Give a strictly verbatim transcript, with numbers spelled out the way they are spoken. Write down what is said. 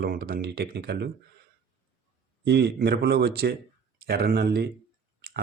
ఉంటుందండి ఈ టెక్నికల్. ఈ మిరపలో వచ్చే ఎర్రనల్లి.